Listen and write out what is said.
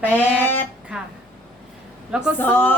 8 ค่ะ แล้วก็ 2